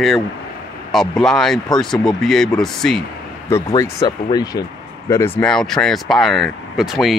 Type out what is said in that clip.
Here, a blind person will be able to see the great separation that is now transpiring between.